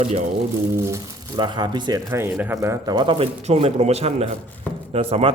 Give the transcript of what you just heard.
เดี๋ยวดูราคาพิเศษให้นะครับนะแต่ว่าต้องเป็นช่วงในโปรโมชั่นนะครับ นะสามารถ